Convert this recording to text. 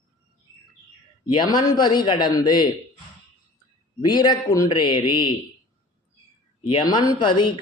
யமன்பதி கடந்து வீரக்குன்றேறி. யமன்பதி.